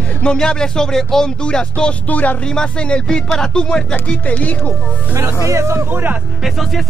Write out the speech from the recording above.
No me hables sobre Honduras, costuras, rimas en el beat para tu muerte, aquí te elijo. Pero sí es Honduras, eso sí es.